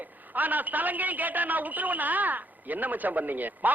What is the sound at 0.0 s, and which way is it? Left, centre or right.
A man's voice, right.